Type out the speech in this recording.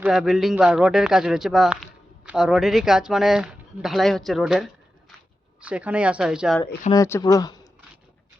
Building বা রডের কাজ রয়েছে, বা রডেরই কাজ, মানে ঢালাই হচ্ছে রোডের, সেখানেই আসা হয়েছে। আর এখানে হচ্ছে পুরো।